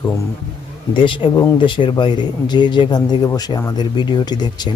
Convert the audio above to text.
দেশ এবং দেশের বাইরে যে যেখান থেকে বসে আমাদের ভিডিওটি দেখছেন।